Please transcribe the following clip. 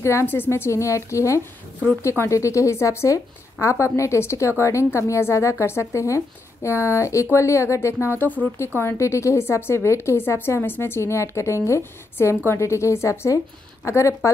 Grams इसमें चीनी add की है फ्रूट की क्वांटिटी के हिसाब से। आप अपने टेस्ट के अकॉर्डिंग कम या ज़्यादा कर सकते हैं। इक्वली अगर देखना हो तो फ्रूट की क्वांटिटी के हिसाब से, वेट के हिसाब से हम इसमें चीनी ऐड करेंगे सेम क्वांटिटी के हिसाब से। अगर